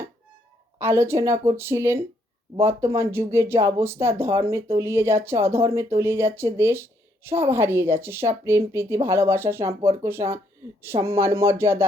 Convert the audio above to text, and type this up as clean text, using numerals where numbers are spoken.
আলোচনা করছিলেন। বর্তমান যুগের যে অবস্থা, ধর্মে তলিয়ে যাচ্ছে, অধর্মে তলিয়ে যাচ্ছে দেশ, সব হারিয়ে যাচ্ছে, সব প্রেম প্রীতি ভালোবাসা সম্পর্ক সম্মান মর্যাদা।